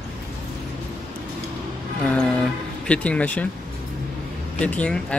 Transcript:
Pitting machine, pitting.